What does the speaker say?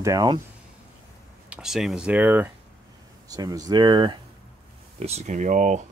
Down. Same as there, same as there. This is going to be all